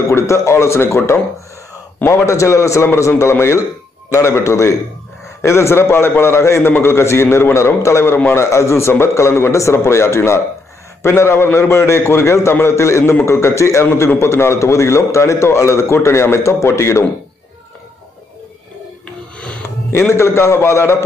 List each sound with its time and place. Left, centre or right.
0.1 s a man's voice: left
19.0 s music: centre
19.9 s a man's voice: left